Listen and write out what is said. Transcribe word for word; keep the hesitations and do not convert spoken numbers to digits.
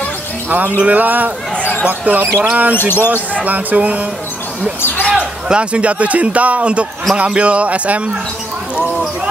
Alhamdulillah waktu laporan si bos langsung langsung jatuh cinta untuk mengambil S M.